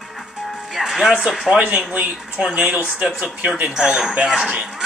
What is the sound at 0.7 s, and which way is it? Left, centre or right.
Music, centre.